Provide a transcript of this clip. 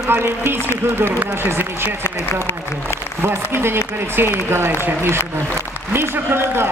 Олимпийских игр в нашей замечательной команде. Воспитанник Алексея Николаевича Мишина. Миша Коляда.